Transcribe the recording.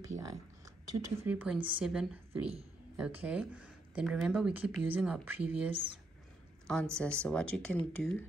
223.73. Okay, then remember we keep using our previous answer. So what you can do